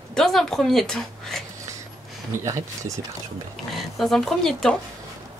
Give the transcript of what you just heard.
Dans un premier temps. Mais arrête de te laisser perturber. Dans un premier temps,